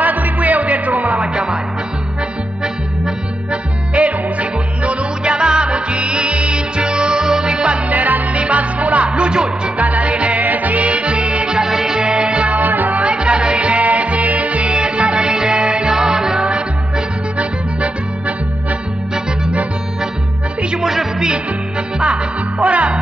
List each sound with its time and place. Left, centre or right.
0.0 s music: right
1.2 s music: right
3.9 s music: right
7.9 s music: right
9.8 s music: right
11.6 s music: centre
12.0 s music: right
12.5 s music: right
13.0 s music: right
14.7 s music: right
17.4 s music: right
20.8 s music: centre
21.9 s music: right